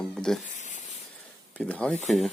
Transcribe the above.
Буде під гайкою.